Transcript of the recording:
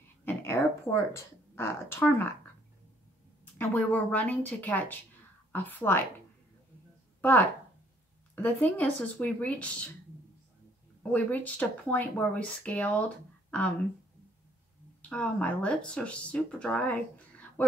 An airport tarmac, and we were running to catch a flight. But the thing is we reached a point where we scaled, oh, my lips are super dry. Where